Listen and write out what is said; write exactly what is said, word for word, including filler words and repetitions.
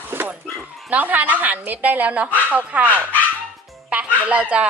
คนน้องทานอาหารเม็ดได้แล้วเนาะข้าวๆไปเดี๋ยวเราจะ